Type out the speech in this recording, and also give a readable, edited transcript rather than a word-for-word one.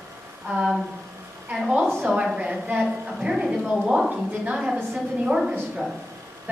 And also I read that apparently the Milwaukee did not have a symphony orchestra.